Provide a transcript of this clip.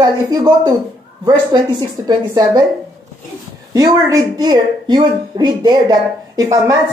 If you go to verse 26 to 27, you will read there that if a man